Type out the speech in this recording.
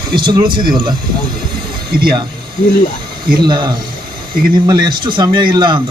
ಇಷ್ಟೊಂದು ಉಳಿಸಿದೀವಲ್ಲ, ಇದೆಯಾ? ಇಲ್ಲ. ಇಲ್ಲ. ಈಗ ನಿಮ್ಮಲ್ಲಿ ಎಷ್ಟು ಸಮಯ ಇಲ್ಲ ಅಂದ್ರೆ.